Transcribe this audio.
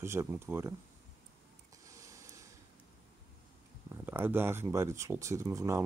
Gezet moet worden. De uitdaging bij dit slot zit hem voornamelijk.